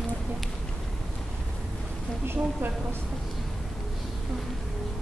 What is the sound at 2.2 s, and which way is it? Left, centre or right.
Speech, right.